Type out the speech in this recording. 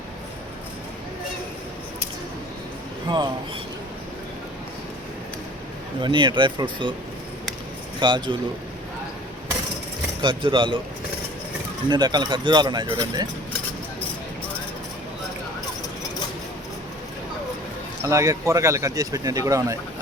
ఇవన్నీ dry fruits, కాజులు, ఖర్జూరాలు, అన్ని రకాల ఖర్జూరాలు ఉన్నాయి చూడండి. అలాగే కూరగాయలు కట్ చేసి పెట్టినట్టు కూడా ఉన్నాయి.